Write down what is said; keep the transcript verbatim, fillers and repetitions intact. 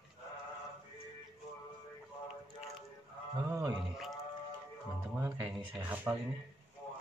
Oh, ini teman-teman, kayak ini saya hafal ini.